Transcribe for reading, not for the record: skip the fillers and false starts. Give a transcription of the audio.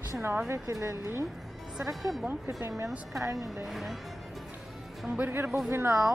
29, aquele ali. Será que é bom? Porque tem menos carne daí, né? Hambúrguer bovino.